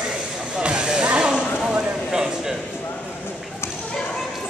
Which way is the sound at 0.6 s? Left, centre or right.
Centre.